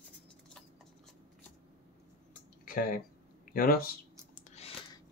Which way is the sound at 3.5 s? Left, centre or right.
Left.